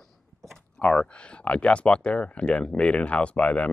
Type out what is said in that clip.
Our gas block there, again, made in-house by them.